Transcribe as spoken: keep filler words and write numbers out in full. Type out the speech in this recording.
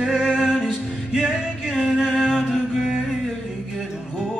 And he's yanking out the gray, getting.